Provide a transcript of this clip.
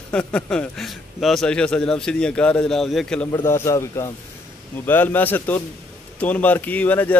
NASA शासा जनाब सीधियाँ कर जनाब, देखे लंबड़दार साहब के काम। मोबाइल में से तुन मार की हुआ ना।